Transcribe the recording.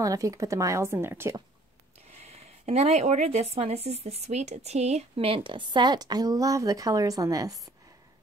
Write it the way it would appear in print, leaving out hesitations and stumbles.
Enough you can put the miles in there too. And then I ordered this one. This is the Sweet Tea Mint set. I love the colors on this.